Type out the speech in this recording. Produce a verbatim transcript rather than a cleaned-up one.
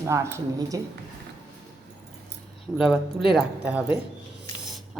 আসেনি, এই যে এগুলো আবার তুলে রাখতে হবে।